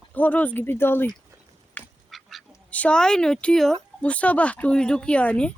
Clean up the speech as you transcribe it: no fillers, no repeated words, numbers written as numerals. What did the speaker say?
Horoz gibi dalıyor. Şahin ötüyor. Bu sabah duyduk yani.